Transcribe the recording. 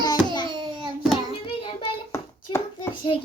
Şimdi bir de böyle çubuklu bir şey.